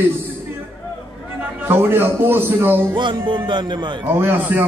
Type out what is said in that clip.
So we are bossing now. One boom down the mic. And we are saying.